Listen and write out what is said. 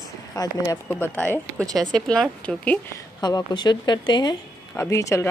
आज मैंने आपको बताए कुछ ऐसे प्लांट जो कि हवा को शुद्ध करते हैं। अभी चल रहा।